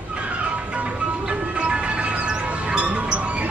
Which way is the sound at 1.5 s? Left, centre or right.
Right.